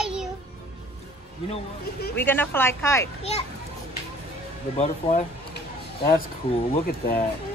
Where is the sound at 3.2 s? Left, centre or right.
Centre.